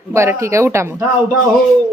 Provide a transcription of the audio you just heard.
बरं ठीक आहे, उठा मग. उठा उठा हो.